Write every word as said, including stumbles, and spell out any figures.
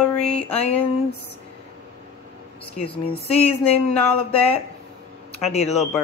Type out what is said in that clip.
Onions, excuse me, seasoning and all of that. I did a little burp.